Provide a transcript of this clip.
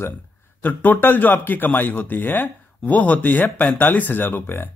तो टोटल जो आपकी कमाई होती है वो होती है 45,000 रुपए।